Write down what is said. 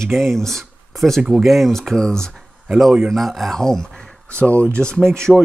Games, physical games, because hello, you're not at home. So just make sure.